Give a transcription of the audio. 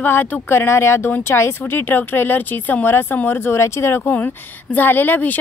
वाहतूक करणाऱ्या दोन 40 फुटी ट्रक ट्रेलरची समोरासमोर जोराची धडक होऊन झालेल्या भीषण.